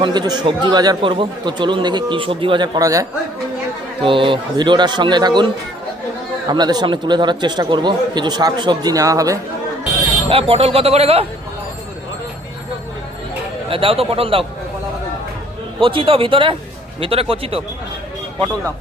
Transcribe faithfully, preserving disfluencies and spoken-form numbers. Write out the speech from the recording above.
এখন কিছু সবজি বাজার করব, তো চলুন দেখি কী সবজি বাজার করা যায়। তো ভিডিওটার সঙ্গে থাকুন, আপনাদের সামনে তুলে ধরার চেষ্টা করব। কিছু শাক সবজি নেওয়া হবে। হ্যাঁ, পটল কত করে গো? দাও তো পটল দাও। কচি তো ভিতরে, ভিতরে কচি তো, পটল দাও।